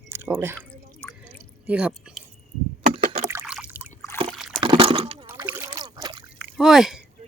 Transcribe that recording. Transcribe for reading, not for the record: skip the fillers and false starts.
ออกเลย นี่ครับ โอ้ย